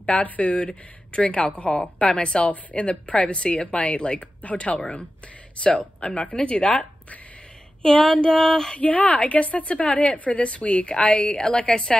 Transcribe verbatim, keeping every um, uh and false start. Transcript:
bad food, drink alcohol by myself in the privacy of my like hotel room. So I'm not gonna do that. And uh, yeah, I guess that's about it for this week. I, like I said,